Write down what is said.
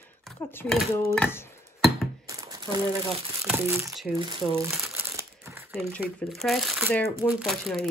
Got three of those, and then I got these two, so little treat for the press. So they're 1.49.